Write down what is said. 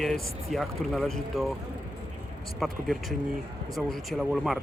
Jest jacht, który należy do spadkobierczyni założyciela Walmarta.